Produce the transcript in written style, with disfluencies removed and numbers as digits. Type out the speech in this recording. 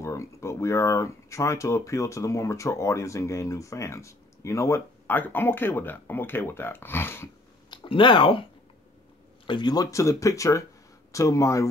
But we are trying to appeal to the more mature audience and gain new fans. You know what? I'm okay with that. I'm okay with that. Now, if you look to the picture to my